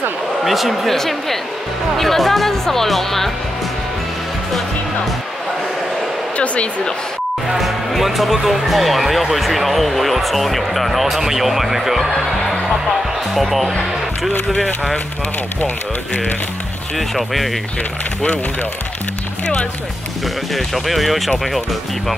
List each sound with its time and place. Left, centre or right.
0.4 s speech: centre
0.9 s speech: centre
6.3 s a sound: left
7.5 s speech: centre
17.1 s speech: centre
20.5 s speech: centre